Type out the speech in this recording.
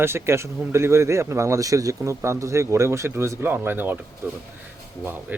বাংলাদেশে cash on home delivery দিয়ে আপনি বাংলাদেশের যে কোনো প্রান্ত থেকে ঘরে বসে ড্রেসগুলো অনলাইনে অর্ডার করতে পারবেন। ওয়াও।